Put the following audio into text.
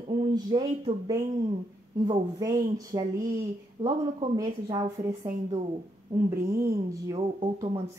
Um jeito bem envolvente ali, logo no começo já oferecendo um brinde ou tomando